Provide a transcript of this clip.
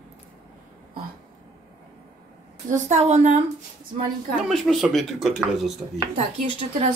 O. Zostało nam z malinkami. No myśmy sobie tylko tyle zostawili. Tak, jeszcze teraz.